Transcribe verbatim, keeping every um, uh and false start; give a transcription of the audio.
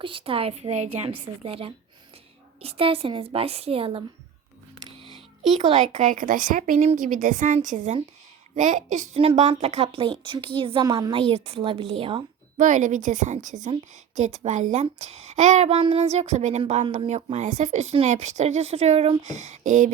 Kuş tarifi vereceğim sizlere. İsterseniz başlayalım. İlk olarak arkadaşlar benim gibi desen çizin ve üstüne bantla kaplayın. Çünkü zamanla yırtılabiliyor. Böyle bir desen çizin cetvelle. Eğer bandınız yoksa, benim bandım yok maalesef. Üstüne yapıştırıcı sürüyorum. Ee,